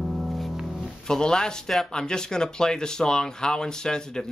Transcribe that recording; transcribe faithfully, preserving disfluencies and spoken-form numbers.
For the last step, I'm just gonna play the song How Insensitive.